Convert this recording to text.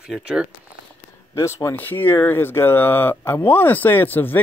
Future. This one here has got a, I want to say it's a